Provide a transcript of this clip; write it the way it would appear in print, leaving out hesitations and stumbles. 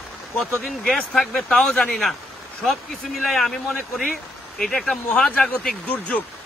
কতদিন গ্যাস থাকবে তাও জানি না। সবকিছু মিলাই আমি মনে করি এটা একটা মহাজাগতিক দুর্যোগ।